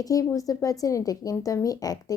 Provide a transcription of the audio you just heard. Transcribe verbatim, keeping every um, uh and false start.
দেখেই বুঝতে পারছেন এটাকে কিন্তু আমি এক থেকে।